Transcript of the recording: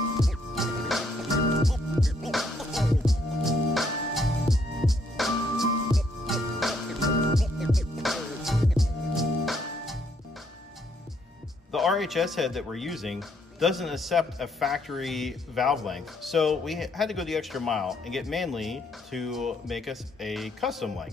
The RHS head that we're using doesn't accept a factory valve length, so we had to go the extra mile and get Manley to make us a custom length.